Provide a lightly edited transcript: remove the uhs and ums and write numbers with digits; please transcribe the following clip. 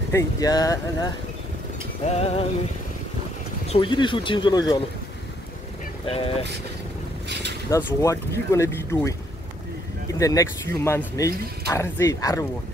Hey, jana. So ke di-shooting jalo jalo. That's what we're gonna be doing in the next few months, maybe. A re tsebe, a re bone.